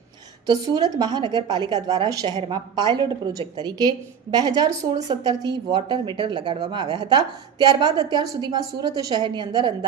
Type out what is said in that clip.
તો સુરત મહાનગરપાલિકા દ્વારા શહેરમાં પાયલોટ પ્રોજેક્ટ તરીકે 2016-17થી વોટર મીટર લગાડવામાં આવ્યા હતા. ત્યારબાદ અત્યાર સુધીમાં સુરત શહેરની અંદર અંદાજે